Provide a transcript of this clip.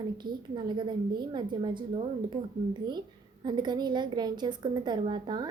మనకి నలగదండి, మధ్య మధ్యలో ఉండిపోతుంది. అందుకని ఇలా గ్రైండ్ చేసుకున్న తర్వాత.